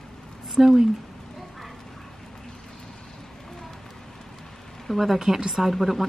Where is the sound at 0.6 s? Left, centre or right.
Centre.